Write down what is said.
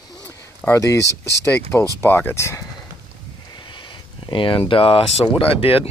Are these stake post pockets. And so what I did,